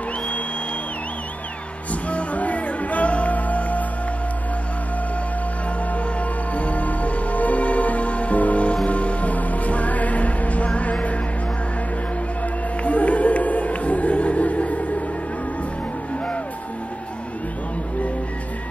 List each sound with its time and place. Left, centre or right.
1.9 s music: left
6.5 s music: left
12.8 s music: left